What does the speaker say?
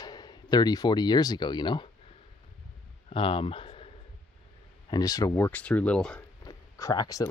30, 40 years ago, you know? And just sort of works through little cracks that